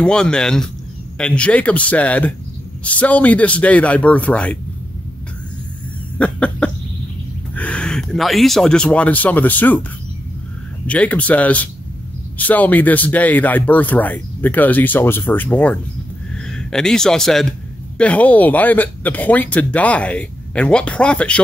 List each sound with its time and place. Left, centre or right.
0.0 s a man's voice: centre
6.1 s a man's voice: centre
10.9 s a man's voice: centre